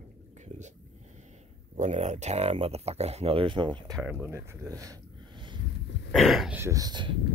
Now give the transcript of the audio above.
Because running out of time, motherfucker. No, there's no time limit for this. It's just